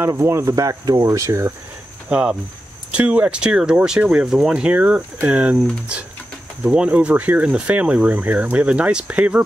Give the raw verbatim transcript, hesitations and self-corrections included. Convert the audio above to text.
Out of one of the back doors here. Um, two exterior doors here. We have the one here and the one over here in the family room here. And we have a nice paver.